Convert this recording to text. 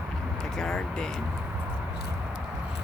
The garden.